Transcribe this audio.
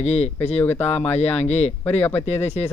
कशी योग्यता माझे अंगी, परी अपत्ये जैसे.